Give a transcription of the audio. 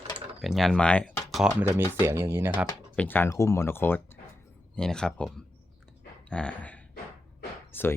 เป็นงานไม้เคาะมันจะมีเสียงอย่างนี้นะครับ เป็นการหุ้ม MonoKote นี่นะครับผม สวย